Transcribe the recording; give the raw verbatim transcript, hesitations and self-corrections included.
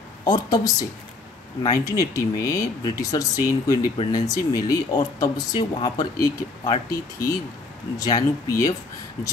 और तब से नाइनटीन एटी में ब्रिटिशर से इनको इंडिपेंडेंसी मिली और तब से वहाँ पर एक पार्टी थी ज़ानू पीएफ।